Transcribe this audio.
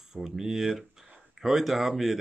Von mir. Heute haben wir